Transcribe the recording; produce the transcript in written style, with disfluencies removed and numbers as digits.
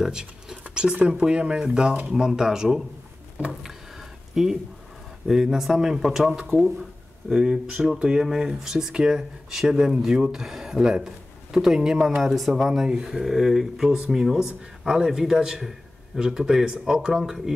Przystępujemy do montażu i na samym początku przylutujemy wszystkie 7 diod LED. Tutaj nie ma narysowanych plus minus, ale widać, że tutaj jest okrąg i